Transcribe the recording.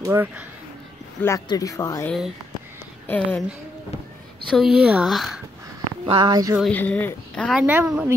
Were Black 35, and so yeah, my eyes really hurt. I never.